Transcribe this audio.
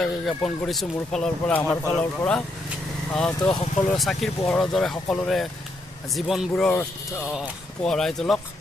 জ্ঞাপন কৰিছোঁ মোৰ ফালৰ পৰা, আমাৰ ফালৰ পৰা। তো সকলোৰে চাকিৰ পোহৰৰ দৰে সকলোৰে জীৱনবোৰৰ পোহৰাই তোলক।